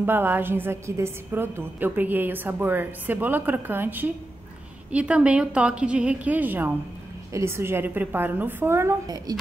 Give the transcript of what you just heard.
Embalagens aqui desse produto. Eu peguei o sabor cebola crocante e também o toque de requeijão. Ele sugere o preparo no forno. E